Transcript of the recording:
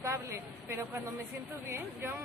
Pero cuando me siento bien, yo amo.